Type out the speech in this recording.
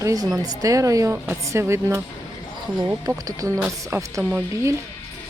З монстерою, а це видно хлопок. Тут у нас автомобіль.